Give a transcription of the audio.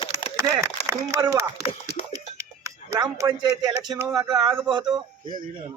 ಇದೇ ಮುಂಬರುವ ಗ್ರಾಮ ಪಂಚಾಯತಿ ಎಲೆಕ್ಷನ್ ಆಗಬಹುದು.